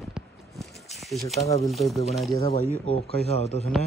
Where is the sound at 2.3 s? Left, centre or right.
Left.